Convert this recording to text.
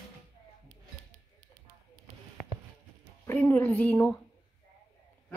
Prendo il vino.